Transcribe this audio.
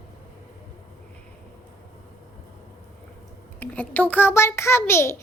এত খাবার খাবে?